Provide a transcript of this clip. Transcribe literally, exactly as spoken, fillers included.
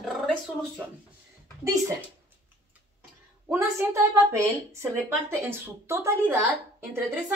Resolución. Dice, una cinta de papel se reparte en su totalidad entre tres.